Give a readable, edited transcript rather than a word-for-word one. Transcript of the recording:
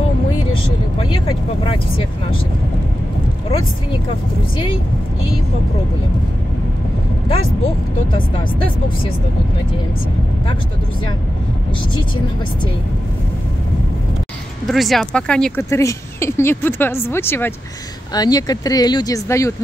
Мы решили поехать, побрать всех наших родственников, друзей и попробуем. Даст Бог, кто-то сдаст. Даст Бог, все сдадут, надеемся. Так что, друзья, ждите новостей. Друзья, пока некоторые не буду озвучивать, некоторые люди сдают.